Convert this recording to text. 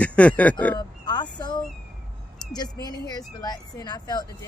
Also, just being in here is relaxing. I felt the